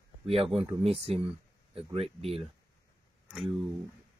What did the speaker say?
We are going to miss him a great deal. You.